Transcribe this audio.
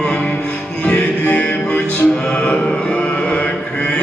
Yedi bıçak.